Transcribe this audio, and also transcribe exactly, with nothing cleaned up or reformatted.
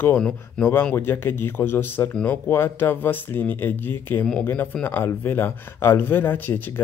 Ono n'oba ng'oggyako ejiiko zo ssatu, n'okwata Vaseline ejiiko emu, ogenda funa aloe vera. Aloe vera.